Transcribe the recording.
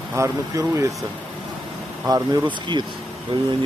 Гарно керується, гарний розхід в районі.